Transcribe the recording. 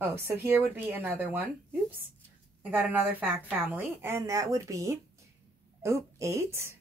Oh, so here would be another one. Oops. I got another family, and that would be, oh, 8.